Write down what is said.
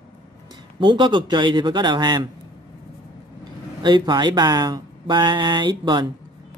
Muốn có cực trị thì phải có đạo hàm y phẩy bằng 3ax bình.